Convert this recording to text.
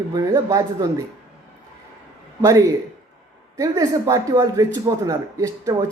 మీద బాధ్యత ఉంది. మరి తెలుగుదేశం పార్టీ వాళ్ళు రెచ్చిపోతున్నారు, ఇష్టం.